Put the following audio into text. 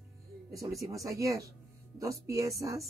Eso lo hicimos ayer. Dos piezas.